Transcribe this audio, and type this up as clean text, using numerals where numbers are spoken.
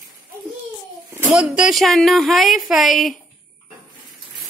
Muddu Shannu hi fi.